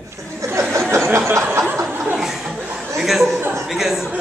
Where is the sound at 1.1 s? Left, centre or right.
Right.